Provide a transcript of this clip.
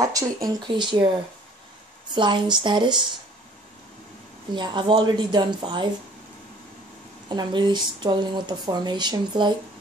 Actually increase your flying status. And yeah, I've already done 5, and I'm really struggling with the formation flight.